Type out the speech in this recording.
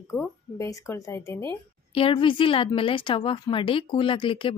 ಬೇಯಿಸ್ಕೊಳ್ತಾ ಇದ್ದೀನಿ. 2 ವಿಸಿಲ್ ಆದಮೇಲೆ stove off ಮಾಡಿ ಕೂಲ್ ಆಗಲಿಕ್ಕೆ.